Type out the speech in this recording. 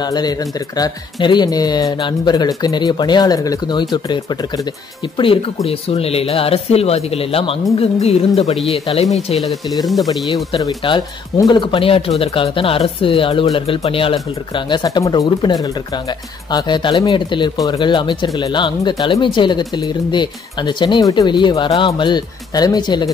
இறந்திருக்கிறார். நிறைய நண்பர்களுக்கு, நிறைய பணியாளர்களுக்கு நோய் தொற்று ஏற்பட்டிருக்கிறது. இப்படி இருக்கக்கூடிய சூழ்நிலையில அரசியல்வாதிகள் எல்லாம் அங்கங்கு இருந்தபடியே, தலைமைச் செயலகத்தில் இருந்தபடியே உத்தரவிட்டால் உங்களுக்கு பணியாற்றுவதற்காகத்தான் அரசு அலுவலர்கள், பணியாளர்கள் இருக்கிறாங்க, சட்டமன்ற உறுப்பினர்கள் இருக்கிறாங்க. ஆக தலைமையிடத்தில் இருப்பவர்கள், அமைச்சர்கள் எல்லாம் அங்க தலைமைச் செயலகத்தில் இருந்தே அந்த சென்னையை விட்டு வெளியே வராமல் தலைமைச் செயலக